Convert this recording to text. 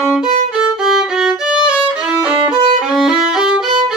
(no speech)